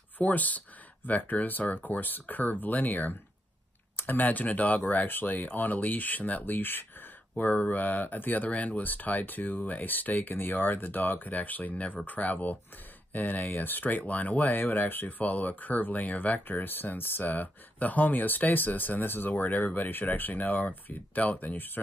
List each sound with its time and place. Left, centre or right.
0.2 s speech: left
7.3 s speech: left